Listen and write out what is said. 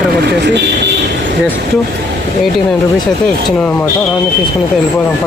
వచ్చేసి just 89 rupees అయితే ఇచ్చినాను అనమాట. రాని తీసుకుని అయితే వెళ్ళిపోదాం.